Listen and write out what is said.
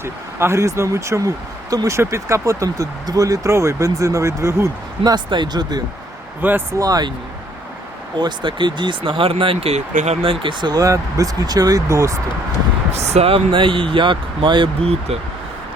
А грізному чому? Тому що під капотом тут дволітровий бензиновий двигун на Stage 1 в S-Line. Ось такий дійсно гарненький, пригарненький силует, безключовий доступ. Все в неї як має бути.